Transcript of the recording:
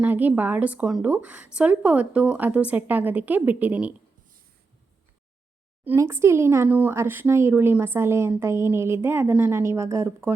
ಚೆನ್ನಾಗಿ ಬಾಡಿಸ್ಕೊಂಡು ಸ್ವಲ್ಪ ಹೊತ್ತು ಅದು ಸೆಟ್ ಆಗೋದಕ್ಕೆ ಬಿಟ್ಟಿದ್ದೀನಿ. ನೆಕ್ಸ್ಟ್ ಇಲ್ಲಿ ನಾನು ಅರಿಶಿನ ಈರುಳ್ಳಿ ಮಸಾಲೆ ಅಂತ ಏನು ಹೇಳಿದ್ದೆ, ಅದನ್ನು ನಾನಿವಾಗ ರುಬ್ಕೊಂಡು.